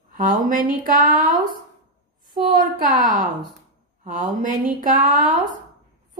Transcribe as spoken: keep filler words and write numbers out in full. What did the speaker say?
How many cows? Four cows. How many cows?